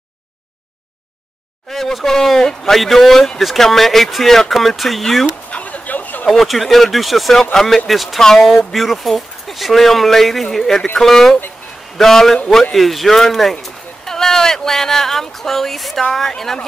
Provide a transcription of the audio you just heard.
Hey, what's going on? How you doing? This cameraman ATL coming to you. I want you to introduce yourself. I met this tall, beautiful, slim lady here at the club. Darling, what is your name? Hello, Atlanta. I'm Chloe Starr, and I'm